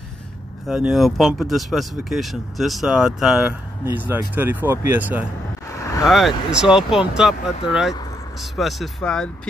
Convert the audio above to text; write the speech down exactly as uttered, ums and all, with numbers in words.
And you pump it to specification. This uh, tire needs like thirty-four P S I. All right, it's all pumped up at the right specified P.